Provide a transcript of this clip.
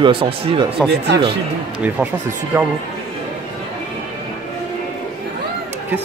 Sensitive. Mais franchement, c'est super beau. Qu'est-ce